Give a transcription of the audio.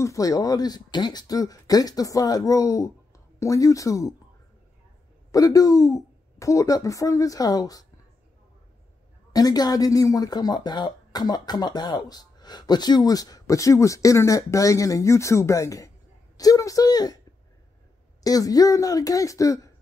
Play all this gangstified role on YouTube. But a dude pulled up in front of his house, and the guy didn't even want to come out the house. Come out the house. But you was internet banging and YouTube banging. See what I'm saying? If you're not a gangster,